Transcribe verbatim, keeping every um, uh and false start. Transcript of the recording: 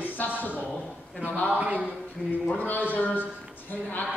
Accessible and allowing community organizers, tenant activists,